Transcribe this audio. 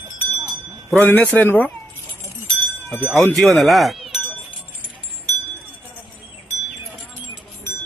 Bro, ನಿನ್ನ ಹೆಸರೇನು bro? ಅವನ ಜೀವನಲ್ಲ.